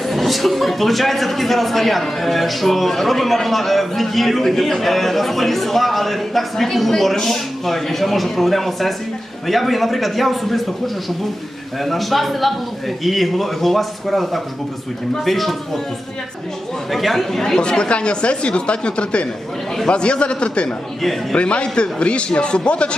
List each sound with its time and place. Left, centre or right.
0.1 s a man's voice: centre
11.8 s a man's voice: centre
16.9 s a man's voice: centre
17.4 s speech: centre
20.7 s speech: centre
21.3 s speech: left